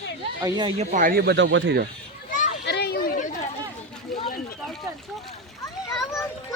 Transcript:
અહીંયા પારીએ બધા ઊભા થઈ જાઓ. અરે, અહીંયા વિડીયો ચાલે.